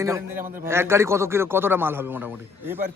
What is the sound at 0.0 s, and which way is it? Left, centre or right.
Speech, centre.